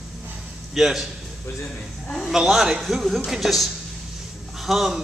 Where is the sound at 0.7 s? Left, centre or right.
Centre.